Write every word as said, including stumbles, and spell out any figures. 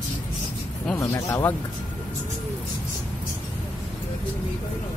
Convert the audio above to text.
Oh, may matawag.